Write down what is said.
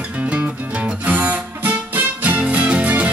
(no speech)